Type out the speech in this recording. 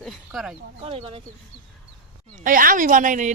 কড়াই। কড়াই বানাইতে। এই আমি বানাই নাই।